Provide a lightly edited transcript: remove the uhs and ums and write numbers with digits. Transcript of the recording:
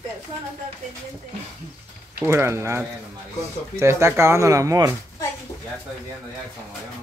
Personas estar pendiente. Pura lata. Se está acabando el amor. Ya estoy viendo ya como yo no.